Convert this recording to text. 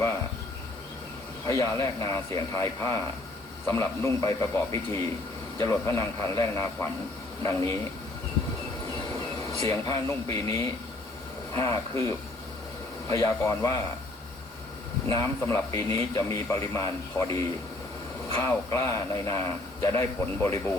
ว่า พญาแรกนาเสียงทายผ้าสำหรับนุ่งไปประกอบพิธีจรดพระนางคันแรกนาขวัญดังนี้ เสียงผ้านุ่งปีนี้5 คืบ พยากรณ์ว่า น้ำสำหรับปีนี้จะมีปริมาณพอดี ข้าวกล้าในนาจะได้ผลบริบูรณ์